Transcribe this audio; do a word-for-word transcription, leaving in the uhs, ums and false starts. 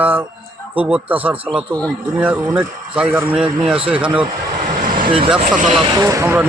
খুব অত্যাচার চালাতো, দুনিয়া অনেক জায়গার মেয়ে নিয়ে এসে এখানে এই ব্যবসা চালাতো। আমরা।